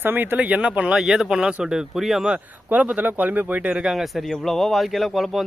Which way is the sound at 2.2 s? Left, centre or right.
Right.